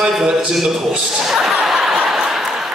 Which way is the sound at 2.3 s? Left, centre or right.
Centre.